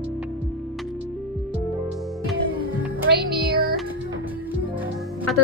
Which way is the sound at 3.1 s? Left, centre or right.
Right.